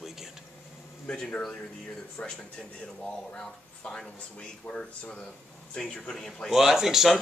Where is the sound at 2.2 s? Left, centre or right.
Left.